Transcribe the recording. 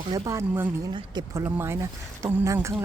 และบ้านเมืองนี้นะ เก็บผลไม้นะ ต้องนั่งข้าง